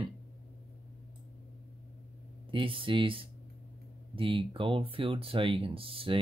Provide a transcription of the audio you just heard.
This is the Goldfield, so you can see.